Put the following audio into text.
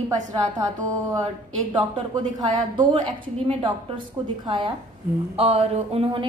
पच रहा था, तो एक डॉक्टर को दिखाया, दो एक्चुअली मैं डॉक्टर्स को दिखाया और उन्होंने।